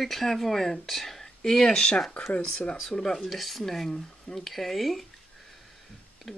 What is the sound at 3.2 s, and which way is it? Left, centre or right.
Speech, centre.